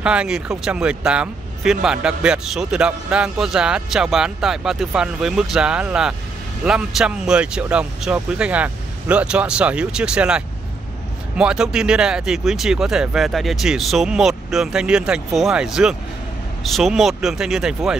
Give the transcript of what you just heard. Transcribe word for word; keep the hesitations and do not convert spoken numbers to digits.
hai nghìn không trăm mười tám, phiên bản đặc biệt số tự động đang có giá chào bán tại Ba Tư Phan với mức giá là năm trăm mười triệu đồng cho quý khách hàng lựa chọn sở hữu chiếc xe này. Mọi thông tin liên hệ thì quý anh chị có thể về tại địa chỉ số một đường Thanh Niên, thành phố Hải Dương. Số một đường Thanh Niên, thành phố Hải